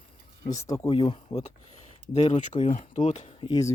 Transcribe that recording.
З такою от дирочкою тут і.